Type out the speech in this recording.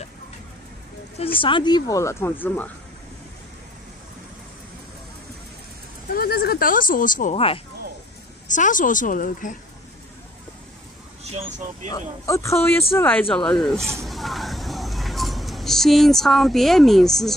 这是上底部了，同志们。他说这是个都说错还，啥说错了？看。哦，头一次来这了，人是。新昌便民市。